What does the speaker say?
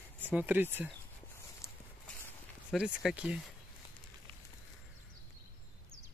Смотрите. Смотрите, какие.